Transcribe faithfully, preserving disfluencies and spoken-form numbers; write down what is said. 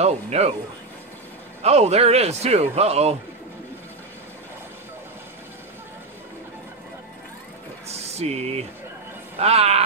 Oh, no. Oh, there it is, too. Uh-oh. Let's see. Ah!